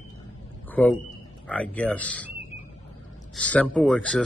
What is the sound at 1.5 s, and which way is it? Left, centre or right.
Speech, centre.